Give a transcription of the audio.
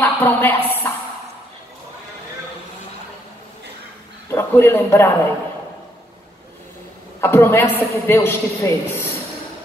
Na promessa. Procure lembrar aí a promessa que Deus te fez.